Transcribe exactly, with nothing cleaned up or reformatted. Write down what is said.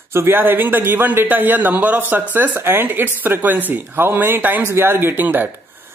So we are having the given data here, number of success and its frequency, how many times we are getting that.